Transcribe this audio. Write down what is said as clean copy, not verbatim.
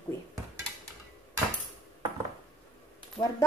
Qui. Guardate.